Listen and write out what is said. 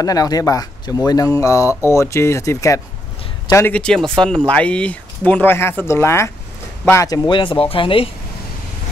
ណាអ្នកនរគ្នាបាទជាមួយនឹង OG certificate។ អញ្ចឹងនេះគឺជាម៉ាស៊ីនតម្លៃ450ដុល្លារបាទជាមួយនឹងសបកខេសនេះ។